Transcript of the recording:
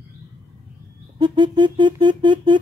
(no speech)